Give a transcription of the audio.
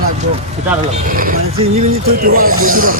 লাগবো। কিতা আর লাগবো? মানে সিএনজি মিনজি তুই তোমার বইতে।